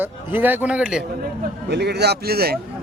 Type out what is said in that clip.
ही गाय कोणाकडली आहे? पलीकडे आपलीच आहे.